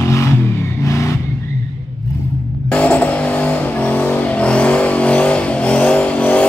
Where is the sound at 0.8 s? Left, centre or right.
Left.